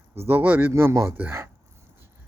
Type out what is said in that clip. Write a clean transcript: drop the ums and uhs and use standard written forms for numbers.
Здала рідна мати.